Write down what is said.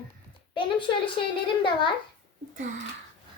Benim şöyle şeylerim de var.